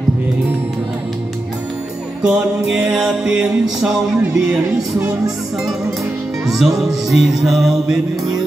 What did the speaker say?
Thế nào? Con nghe tiếng sóng biển xôn xao, gió rì rào bên những.